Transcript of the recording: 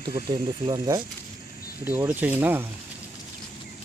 கொட்டை என்று சொல்லுவாங்க. இப்படி உடைச்சிங்கன்னா.